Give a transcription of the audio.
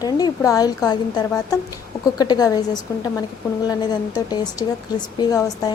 ఇప్పుడు ఆయిల్ కాగిన తర్వాత ఒక్కొక్కటిగా వేసేసుకుంటే మనకి పునుగులు అనేది ఎంతో టేస్టీగా క్రిస్పీగా వస్తాయి.